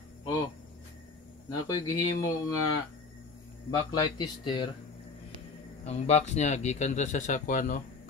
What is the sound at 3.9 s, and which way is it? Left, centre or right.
Speech, centre.